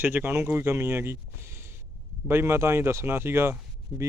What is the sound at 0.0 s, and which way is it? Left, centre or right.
Speech, right.